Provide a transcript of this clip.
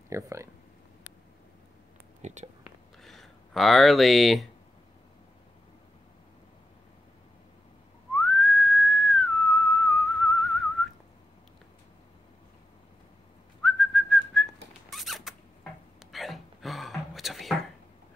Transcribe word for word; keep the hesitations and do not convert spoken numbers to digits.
You're fine. You too. Harley. Harley. What's over here?